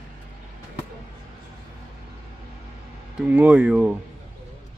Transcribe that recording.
Tungoyo.